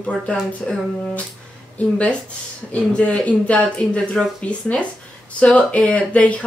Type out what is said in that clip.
Important invests in the drug business. So they